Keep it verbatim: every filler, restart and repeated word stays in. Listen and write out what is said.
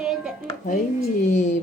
Ay.